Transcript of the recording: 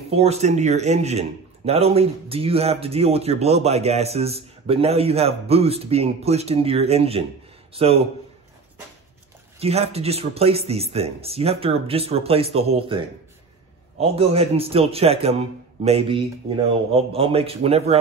Forced into your engine. Not only do you have to deal with your blowby gases, but now you have boost being pushed into your engine. So you have to just replace these things. You have to just replace the whole thing. I'll go ahead and still check them, maybe, you know, I'll make sure whenever